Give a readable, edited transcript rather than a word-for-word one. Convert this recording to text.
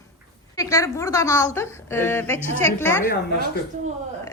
Çiçekleri buradan aldık ve çiçekler Parayı anlaştık.